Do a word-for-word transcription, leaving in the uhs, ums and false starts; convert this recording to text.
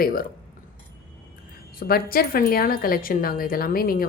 வரும். So budget ஃப்ரெண்ட்லியான collection தாங்க இதெல்லாமே. நீங்கள்.